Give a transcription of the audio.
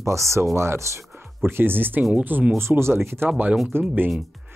Laércio, porque existem outros músculos ali que trabalham também.